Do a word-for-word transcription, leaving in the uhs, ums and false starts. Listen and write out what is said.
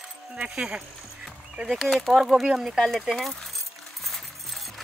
देखिए तो देखिए एक और गोभी हम निकाल लेते हैं।